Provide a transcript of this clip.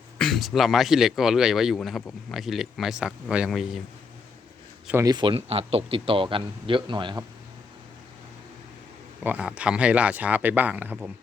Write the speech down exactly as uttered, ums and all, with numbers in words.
สำหรับไม้ขี้เหล็กก็เลื่อยไว้อยู่นะครับผมไม้ขี้เหล็กไม้สักก็ยังมี ช่วงนี้ฝนอาจตกติดต่อกันเยอะหน่อยนะครับ ก็อาจทำให้ล่าช้าไปบ้างนะครับผม